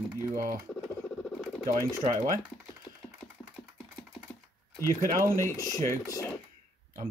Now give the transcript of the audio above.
You are dying straight away. You can only shoot. I'm